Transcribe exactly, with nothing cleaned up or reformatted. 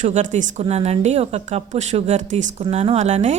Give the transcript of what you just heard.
Sugar తీసుకున్నానండి. ఒక cup sugar తీసుకున్నాను. అలానే.